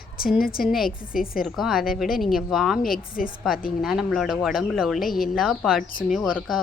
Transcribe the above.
சின்ன சின்ன எக்ஸசைஸ் இருக்கும். அதை விட நீங்கள் வார்ம் எக்ஸசைஸ் பார்த்தீங்கன்னா நம்மளோட உடம்புல உள்ள எல்லா பார்ட்ஸுமே ஒர்க்.